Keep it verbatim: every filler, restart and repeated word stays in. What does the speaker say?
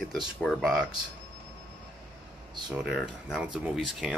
Hit the square box. So there, now the movie's canceled.